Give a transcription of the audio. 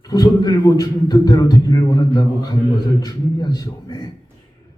두 손 들고 주님 뜻대로 되기를 원한다고 가는 것을 주님이 하시오매.